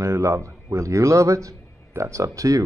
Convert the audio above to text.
Love. Will you love it? That's up to you.